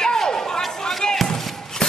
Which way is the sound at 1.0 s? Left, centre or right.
Left.